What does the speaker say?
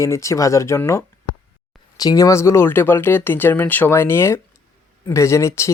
নিচ্ছি ভাজার জন্য। চিংড়ি মাছগুলো উল্টে পাল্টে 3-4 মিনিট সময় নিয়ে ভেজে নিচ্ছি।